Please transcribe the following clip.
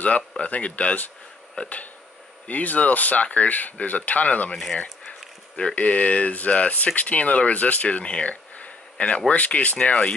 Up, I think it does, but these little suckers, there's a ton of them in here. There is 16 little resistors in here, and at worst case scenario,